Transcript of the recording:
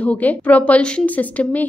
हो गए। Propulsion system में।